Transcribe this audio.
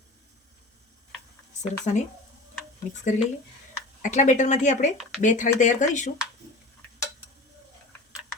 સરસ આને મિક્સ કરી લઈએ. આટલા બેટરમાંથી આપણે બે થાળી તૈયાર કરીશું.